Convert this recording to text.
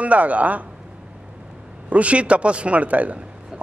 ಬಂದಾಗ ಋಷಿ ತಪಸ್ಸು ಮಾಡ್ತಾ ಇದ್ದಾನೆ.